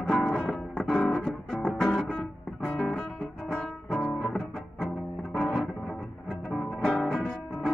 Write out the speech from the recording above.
(no speech)